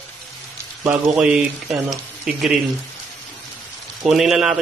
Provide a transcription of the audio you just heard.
Bago ko i-grill. Kunin lang natin.